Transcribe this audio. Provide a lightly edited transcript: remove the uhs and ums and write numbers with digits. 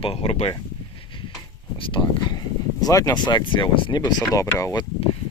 Горби. Ось так. Задня секція, ось, ніби все добре, а от.